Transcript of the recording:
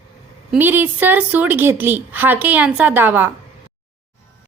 मी रीतसर सूट घेतली, हाके यांचा दावा.